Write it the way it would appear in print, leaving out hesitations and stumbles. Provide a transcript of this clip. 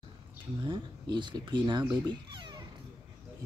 Come on, you sleepy now, baby?